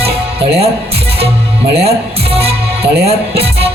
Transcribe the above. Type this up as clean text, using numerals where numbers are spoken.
तळ्यात मळ्यात तळ्यात.